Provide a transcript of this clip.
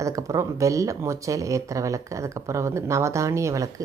அதுக்கப்புறம் வெள்ளை மொச்சையில் ஏற்றுற விளக்கு, அதுக்கப்புறம் வந்து நவதானிய விளக்கு.